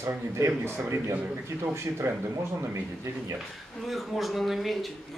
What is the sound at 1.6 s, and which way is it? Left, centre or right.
Speech, right.